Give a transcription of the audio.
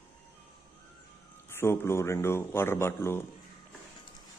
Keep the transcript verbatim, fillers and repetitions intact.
సోపులు రెండు, water bottle.